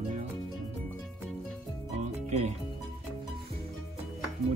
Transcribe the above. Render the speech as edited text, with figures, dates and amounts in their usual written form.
Oke.